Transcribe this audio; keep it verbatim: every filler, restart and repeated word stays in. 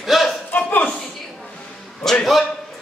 Yes. On pousse. Oui.